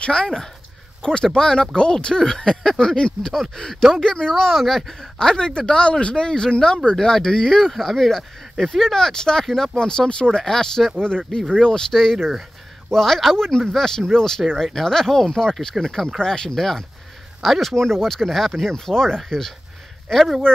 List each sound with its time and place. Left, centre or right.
0.0 s speech: left
3.9 s speech: centre
5.2 s speech: left
6.2 s speech: left
7.7 s speech: centre
10.0 s speech: left
10.4 s speech: centre
11.9 s speech: centre
16.4 s speech: centre
17.7 s speech: centre
18.3 s speech: centre
20.5 s speech: left